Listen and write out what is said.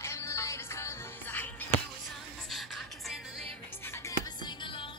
And the latest colors. I hate the newest songs. I can stand the lyrics. I never sing along.